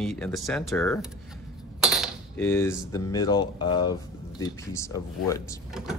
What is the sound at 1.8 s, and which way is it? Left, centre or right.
Cutlery, centre.